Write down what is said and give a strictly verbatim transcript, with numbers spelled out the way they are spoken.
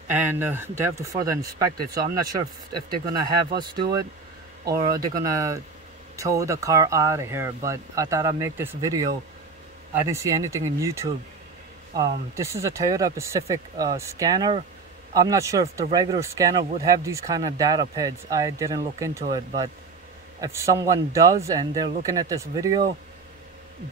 And uh, they have to further inspect it. So I'm not sure if, if they're gonna have us do it or they're gonna tow the car out of here. But I thought I'd make this video. I didn't see anything in YouTube. Um, this is a Toyota Pacific uh, scanner. I'm not sure if the regular scanner would have these kind of data pads. I didn't look into it, but if someone does and they're looking at this video,